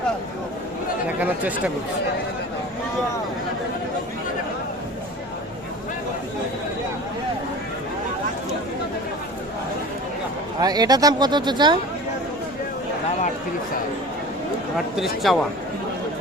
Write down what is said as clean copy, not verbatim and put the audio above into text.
দেখানোর চেষ্টা করছি। আর এটার দাম কত চাচা? দাম 38। 38 চাওয়া।